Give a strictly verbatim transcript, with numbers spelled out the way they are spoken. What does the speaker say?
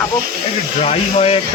একটু ড্রাই হয় একটা।